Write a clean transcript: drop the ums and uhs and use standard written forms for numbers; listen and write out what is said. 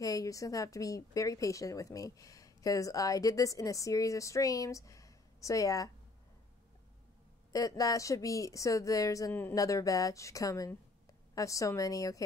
You're just gonna have to be very patient with me, because I did this in a series of streams. So yeah, that should be, so there's another batch coming. I have so many, okay?